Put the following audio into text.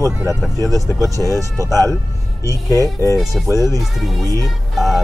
Que la tracción de este coche es total y que se puede distribuir a